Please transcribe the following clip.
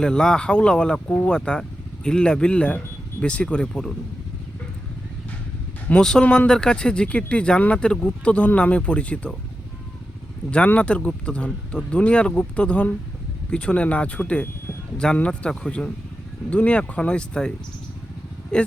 লা হাওলা ওয়ালা কুওয়াতা ইল্লা বিল্লাহ বেশি করে পড়ুন। মুসলমানদের কাছে জিকিরটি জান্নাতের গুপ্তধন নামে পরিচিত। জান্নাতের গুপ্তধন। তো দুনিয়ার গুপ্তধন পিছনে না ছুটে জান্নাতটা খুঁজুন। দুনিয়া ক্ষণস্থায়ী।